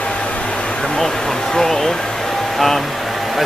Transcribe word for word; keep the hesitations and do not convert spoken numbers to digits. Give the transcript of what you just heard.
Remote control. Um, I